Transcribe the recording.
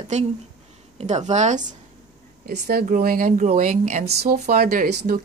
Thing in that vase is still growing and growing, and so far there is no